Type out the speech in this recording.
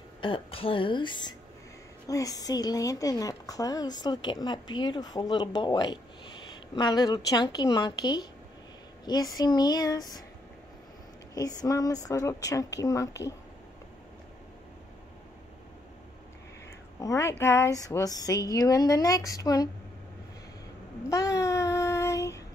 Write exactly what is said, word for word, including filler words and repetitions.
Up close. Let's see Landon up close. Look at my beautiful little boy. My little chunky monkey. Yes, he is. He's Mama's little chunky monkey. All right, guys. We'll see you in the next one. Bye.